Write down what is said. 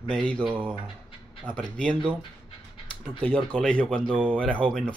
Me he ido aprendiendo, porque yo al colegio cuando era joven no.